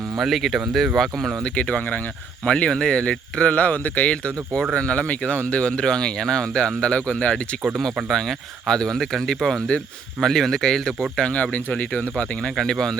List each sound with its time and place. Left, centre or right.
0.2 s speech: centre
1.5 s speech: left
8.1 s speech: centre
11.2 s speech: left